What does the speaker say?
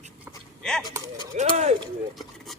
เอ๊ะ เอ้ย